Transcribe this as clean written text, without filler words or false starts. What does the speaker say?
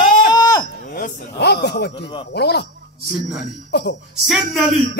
Seydina Ali. Seydina Ali.